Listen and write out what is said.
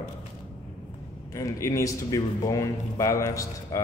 And it needs to be reborn, balanced.